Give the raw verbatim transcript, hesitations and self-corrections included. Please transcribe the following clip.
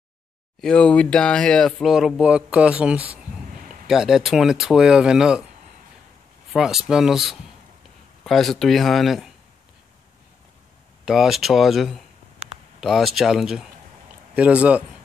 Yo, we down here at Florida Boy Customs. Got that twenty twelve and up. Front spinners, Chrysler three hundred, Dodge Charger, Dodge Challenger. Hit us up.